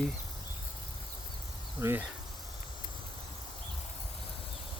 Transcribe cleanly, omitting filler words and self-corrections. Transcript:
우리.